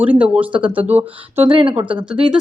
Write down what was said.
ಊರಿಂದ ಓಡಿಸ್ತಕ್ಕಂಥದ್ದು, ತೊಂದರೆಯನ್ನು ಕೊಡ್ತಕ್ಕಂಥದ್ದು ಇದು.